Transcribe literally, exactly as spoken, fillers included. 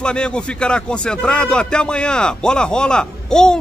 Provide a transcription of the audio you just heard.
Flamengo ficará concentrado até amanhã. Bola rola onze.